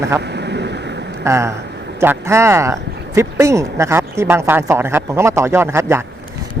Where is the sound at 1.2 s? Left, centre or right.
Centre.